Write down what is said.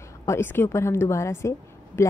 और इसके ऊपर हम दोबारा से ब्लैक।